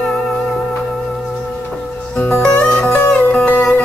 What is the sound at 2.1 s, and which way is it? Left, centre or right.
Music, left.